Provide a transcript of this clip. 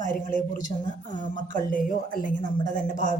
കാര്യങ്ങളെക്കുറിച്ചൊന്ന് മക്കളുടെയോ അല്ലെങ്കിൽ നമ്മുടെ തന്നെ ഭാവി.